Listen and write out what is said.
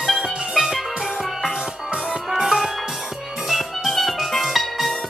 (no speech)